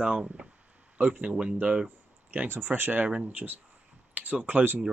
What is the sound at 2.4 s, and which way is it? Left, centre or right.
Speech, right.